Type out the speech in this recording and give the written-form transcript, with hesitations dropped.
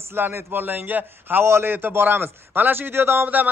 Sizlarning e'tiborlaringga havola etib boramiz. Mana shu video davomida.